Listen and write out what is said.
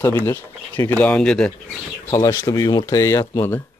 Yatabilir. Çünkü daha önce de talaşlı bir yumurtaya yatmadı.